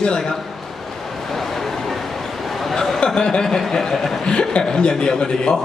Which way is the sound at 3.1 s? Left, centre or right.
Centre.